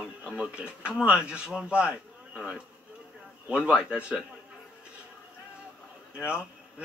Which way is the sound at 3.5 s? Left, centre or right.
Centre.